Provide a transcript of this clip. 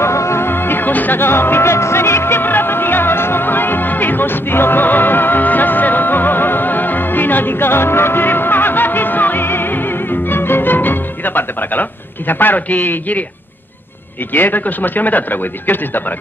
Δίχως αγάπη και ξενύχτη βρε παιδιά ως το πρωί, δίχως πιωτό θα σε ρωτώ, τι να την κάνω τη μάγα τη ζωή. Τι θα πάρετε παρακαλώ; Τι θα πάρω την κυρία. Η κυρία και ο Σομαστιόν μετά το τραγούδι της. Ποιος τη ζητά παρακαλώ;